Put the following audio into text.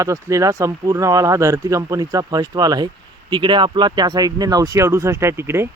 असलेला संपूर्ण वाल हा धरती कंपनीचा फर्स्ट वाल आहे. तिकडे आपला त्या साईडने 968 आहे तिकडे.